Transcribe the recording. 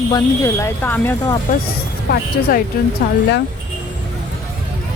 बंद केला आहे, तर आम्ही आता वापस पाचच्या साईडून चालल्या.